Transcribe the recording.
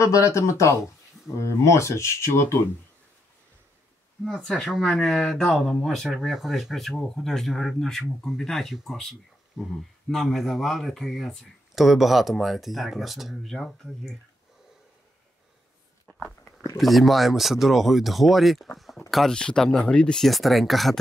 Ви берете метал, мосяч чи латунь? Ну, це ж у мене давно мосяч, бо я колись працював у художньо-виробничому комбінаті в Косові. Нам видавали, то я це. То ви багато маєте її просто. Так, я собі взяв тоді. Підіймаємося дорогою до горі. Кажуть, що там на горі десь є старенька хата.